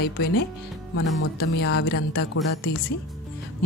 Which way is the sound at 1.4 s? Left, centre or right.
Left.